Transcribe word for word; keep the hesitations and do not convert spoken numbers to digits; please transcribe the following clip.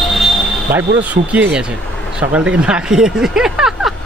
ভাই পুরো শুকিয়ে গেছে সকাল থেকে না খেয়ে।